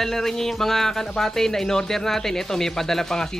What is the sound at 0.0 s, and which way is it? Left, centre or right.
Speech, centre.